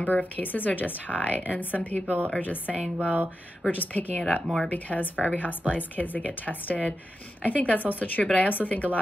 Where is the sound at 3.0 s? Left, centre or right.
Right.